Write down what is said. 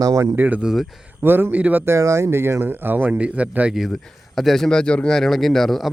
ആ വണ്ടി എടുത്തത്. വെറും 27,000 രൂപയ്ക്കാണ് ആ വണ്ടി സെറ്റാക്കിയത്. അത്യാവശ്യം പാച്ച് വർക്കും കാര്യങ്ങളൊക്കെ ഉണ്ടായിരുന്നു.